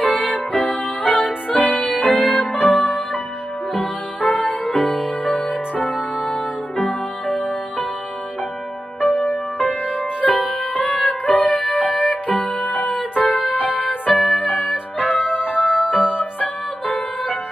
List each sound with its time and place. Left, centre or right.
0.0 s music: left
9.0 s music: left
11.4 s music: left
11.7 s music: left
14.3 s music: left